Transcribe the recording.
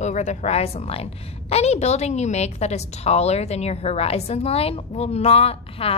Over the horizon line. Any building you make that is taller than your horizon line will not